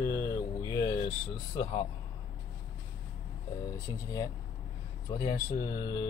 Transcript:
是5月14号，星期天。昨天是。